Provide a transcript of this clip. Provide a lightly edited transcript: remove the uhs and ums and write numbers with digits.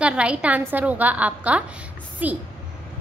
Right answer होगा आपका सी।